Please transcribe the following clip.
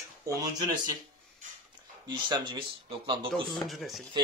10. nesil bir işlemcimiz. Yok lan, 9. 9. nesil.